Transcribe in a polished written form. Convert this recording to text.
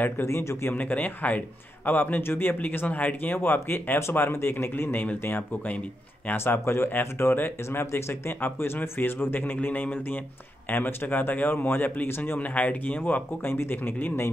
कर दिए जो कि हमने करे हैं हाइड। अब आपने जो भी एप्लीकेशन हाइड किए हैं वो आपके ऐप्स बार में देखने के लिए नहीं मिलते हैं आपको कहीं भी। यहाँ से आपका जो ऐप्स डोर है इसमें आप देख सकते हैं आपको इसमें फेसबुक देखने के लिए नहीं मिलती है, MX का आता गया और मौज एप्लीकेशन जो हमने हाइड किए हैं वो आपको कहीं भी देखने के लिए नहीं।